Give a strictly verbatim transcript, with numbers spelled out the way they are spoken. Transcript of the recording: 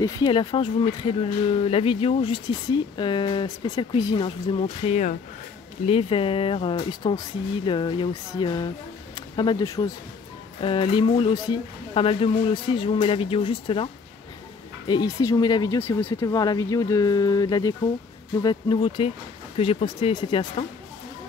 Les filles, à la fin, je vous mettrai le, le, la vidéo juste ici, euh, spéciale cuisine, hein. Je vous ai montré euh, les verres, euh, ustensiles, euh, il y a aussi euh, pas mal de choses. Euh, les moules aussi, pas mal de moules aussi. Je vous mets la vidéo juste là. Et ici, je vous mets la vidéo si vous souhaitez voir la vidéo de, de la déco, nouvelle nouveauté que j'ai postée, c'était à ce temps.